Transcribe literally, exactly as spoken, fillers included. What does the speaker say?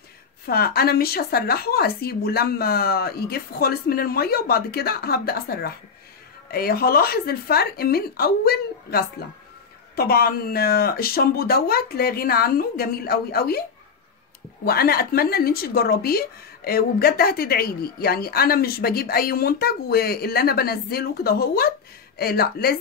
فأنا مش هسرحه، هسيبه لما يجف خالص من المية وبعد كده هبدا اسرحه. هلاحظ الفرق من أول غسله. طبعا الشامبو دوت لا غنى عنه، جميل قوي قوي، وأنا أتمنى ان انت تجربيه وبجد هتدعي لي. يعني أنا مش بجيب اي منتج واللي أنا بنزله كده اهوت، لا لازم.